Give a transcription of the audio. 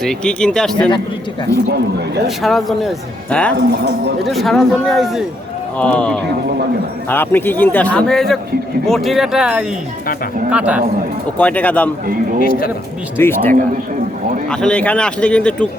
কি কিনতে আসছেন? এটা সারার জন্য আছে। হ্যাঁ, এটা সারার জন্য আইছি। ও, আর আপনি কি কিনতে আসছেন? আমি এই যে বটির একটা কাটা। ও, কয় টাকা দাম? 20 টাকা। আসলে এখানে আসলে কিন্তু টুক।